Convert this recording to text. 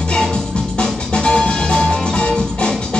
(no speech)